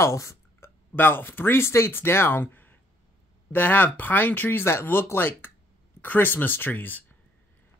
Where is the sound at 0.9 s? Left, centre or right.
Left.